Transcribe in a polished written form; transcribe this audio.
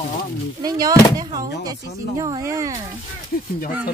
Neb nyob neb haus ces tsis tsim nyog thiab.